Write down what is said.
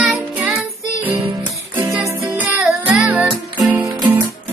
I can see is just another lemon tree.